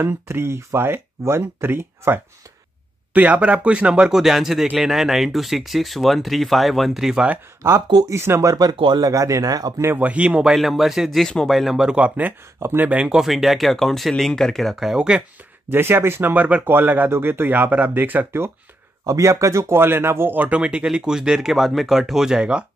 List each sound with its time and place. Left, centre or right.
0.0 s speech: right
3.1 s speech: centre
8.1 s speech: right
8.7 s speech: right
9.0 s speech: right
9.9 s speech: centre
12.5 s speech: right
12.8 s speech: centre
15.7 s speech: right
19.0 s speech: right; by 22.7 s centre